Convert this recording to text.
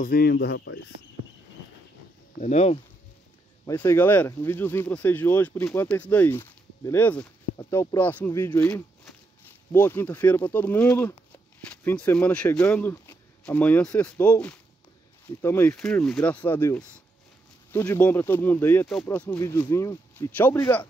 Fazenda, rapaz. Não é não? Mas é isso aí, galera. Um videozinho pra vocês de hoje, por enquanto é isso daí. Beleza? Até o próximo vídeo aí. Boa quinta-feira pra todo mundo. Fim de semana chegando. Amanhã sextou. E tamo aí firme, graças a Deus. Tudo de bom pra todo mundo aí. Até o próximo videozinho. E tchau, obrigado!